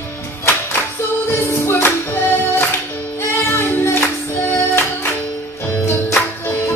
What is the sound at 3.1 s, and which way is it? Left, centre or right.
Music, left.